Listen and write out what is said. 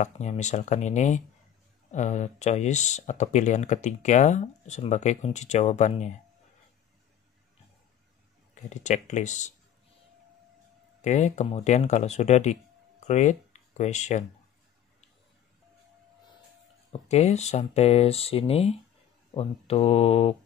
Misalkan ini choice atau pilihan ketiga sebagai kunci jawabannya. Oke, di checklist. Oke, kemudian kalau sudah di create question. Oke, sampai sini untuk.